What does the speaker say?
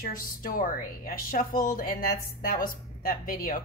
Your story. I shuffled, and that was that video.